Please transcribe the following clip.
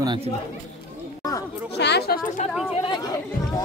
श्वास।